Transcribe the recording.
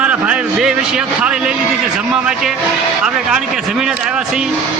મારા ભાઈ બે વર્ષે એક થાળી લઈ લીધી છે જમવા માટે આપણે, કારણ કે જમીને જ આવ્યા છીએ.